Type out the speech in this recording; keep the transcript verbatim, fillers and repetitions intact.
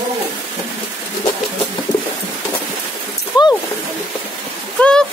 Woo!